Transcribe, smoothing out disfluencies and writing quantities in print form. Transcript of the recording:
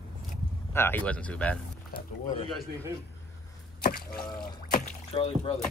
Oh, he wasn't too bad. What do you guys name him? Charlie Brother.